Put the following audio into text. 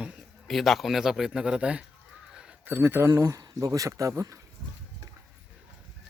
हे दाखवण्याचा प्रयत्न करत आहे. तर मित्रांनो, बघू शकता आपण.